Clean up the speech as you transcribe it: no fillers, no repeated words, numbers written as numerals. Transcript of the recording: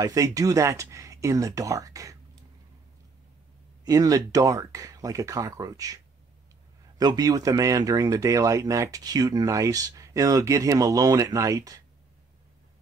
They do that in the dark. In the dark, like a cockroach. They'll be with the man during the daylight and act cute and nice, and they'll get him alone at night.